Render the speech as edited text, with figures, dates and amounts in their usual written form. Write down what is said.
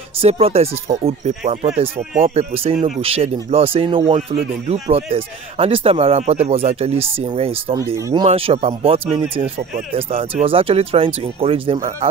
Say protest is for old people and protest for poor people. Say no go shed in blood, say no one follow them do protest. And this time around, Portable was actually seen when he stormed the woman's shop and bought many things for protesters. He was actually trying to encourage them and ask.